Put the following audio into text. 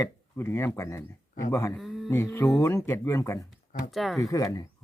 อยู่นี่นำกันนั่นเห็นบ่หันนี่07อยู่นำกัน จ้า คือกันนี่